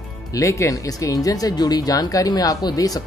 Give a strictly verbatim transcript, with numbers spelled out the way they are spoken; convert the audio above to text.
लेकिन इसके इंजन से जुड़ी जानकारी मैं आपको दे सकता।